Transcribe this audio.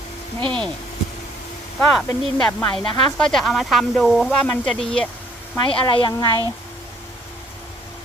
นี่ ก็เป็นดินแบบใหม่นะคะ ก็จะเอามาทำดูว่ามันจะดีไหมอะไรยังไง